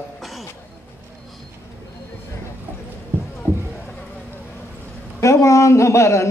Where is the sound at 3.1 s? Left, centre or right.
Left.